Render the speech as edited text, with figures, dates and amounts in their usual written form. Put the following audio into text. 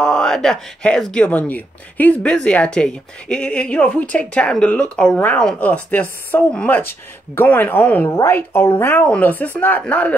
Has given you. He's busy, I tell you. You know, if we take time to look around us, there's so much going on right around us. It's not at